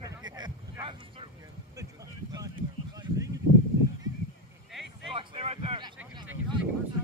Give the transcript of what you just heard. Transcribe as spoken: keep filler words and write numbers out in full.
Stay right there.